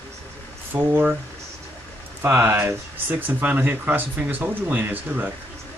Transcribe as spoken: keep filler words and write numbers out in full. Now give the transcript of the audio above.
four, five, six, and final hit. Cross your fingers, hold your winners. Good luck.